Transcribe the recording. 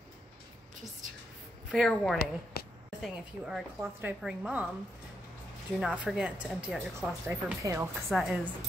Just fair warning. The thing, if you are a cloth diapering mom, do not forget to empty out your cloth diaper pail, because that is